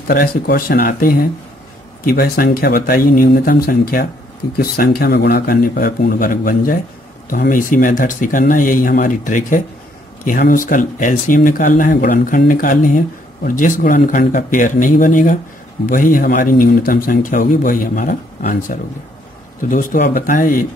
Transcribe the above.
तरह से क्वेश्चन आते हैं कि वह संख्या बताइए, न्यूनतम संख्या, कि किस संख्या में गुणा करने पर पूर्ण वर्ग बन जाए। तो हमें इसी मेथड से करना है। यही हमारी ट्रिक है कि हमें उसका एलसीएम निकालना है, गुणनखंड निकालने हैं, और जिस गुणनखंड का पेयर नहीं बनेगा वही हमारी न्यूनतम संख्या होगी, वही हमारा आंसर होगा। तो दोस्तों आप बताएं।